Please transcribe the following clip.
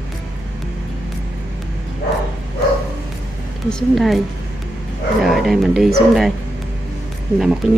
Đi xuống đây. Rồi đây mình đi xuống đây là một cái.